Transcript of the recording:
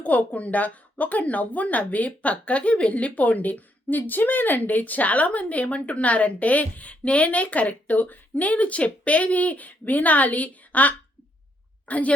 అనుకోకుండా ఒక నవ్వు నవ్వి పక్కకి వెళ్ళిపోండి. నిజమేనండి. చాలామంది ఏమంటున్నారంటే, నేనే కరెక్టు, నేను చెప్పేది వినాలి అని.